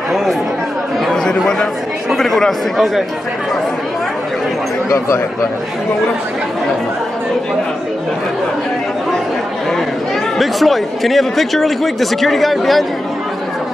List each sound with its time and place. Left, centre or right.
0.1 s chatter: centre
2.0 s speech: centre
4.8 s speech: left
10.4 s speech: centre